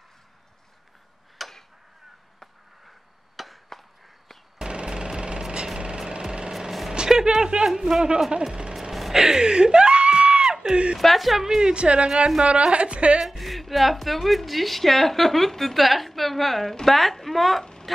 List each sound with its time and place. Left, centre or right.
1.4 s tick-tock: centre
3.4 s chop: centre
4.6 s a sound: right
6.9 s speech: right
9.1 s a sound: right
11.0 s a woman's voice: centre
11.4 s a woman's voice: right
11.7 s speech: right
13.2 s a woman's voice: centre
17.9 s dog: centre